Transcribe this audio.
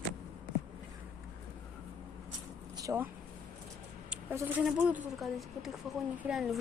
Все. Я тут вже не буду торкатися, бо тих вагонів реально.